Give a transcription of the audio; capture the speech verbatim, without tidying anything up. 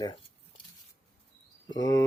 อืม.